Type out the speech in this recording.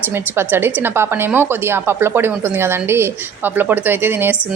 పచ్చిమిర్చి పచ్చడి. చిన్న పాపనేమో కొద్దిగా పప్పుల పొడి ఉంటుంది కదండి, పప్పుల పొడితో అయితే తినేస్తుంది.